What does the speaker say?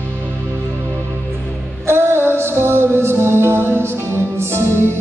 As far as my eyes can see.